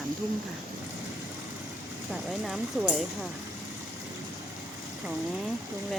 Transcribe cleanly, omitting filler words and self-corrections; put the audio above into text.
3 ทุ่มค่ะ สระว่ายน้ำสวยค่ะ ของโรงแรม